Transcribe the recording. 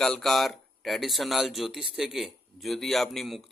আজকালকার ট্র্যাডিশনাল জ্যোতিষ থেকে যদি আপনি মুক্তি।